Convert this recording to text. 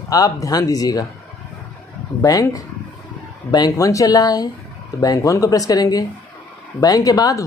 आप ध्यान दीजिएगा, बैंक 1 चल रहा है तो बैंक 1 को प्रेस करेंगे, बैंक के बाद।